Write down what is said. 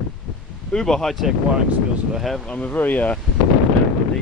Uber high-tech wiring skills that I have. I'm a very